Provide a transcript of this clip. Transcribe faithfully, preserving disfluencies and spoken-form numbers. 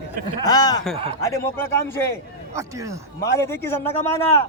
हा, अरे मोकळं काम शे. माले देखील नका मागा.